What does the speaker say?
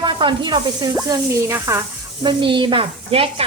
ว่าตอนที่เราไปซื้อเครื่องนี้นะคะ มันมีแบบแยกก